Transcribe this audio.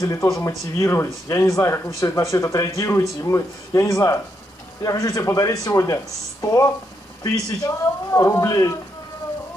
Тоже мотивировались. Я не знаю, как вы на все это отреагируете. Я не знаю. Я хочу тебе подарить сегодня 100 тысяч рублей.